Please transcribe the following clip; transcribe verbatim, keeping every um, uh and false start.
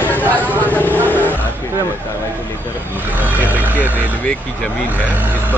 आज की कार्रवाई को लेकर ये देखिए, रेलवे की जमीन है, इस पर।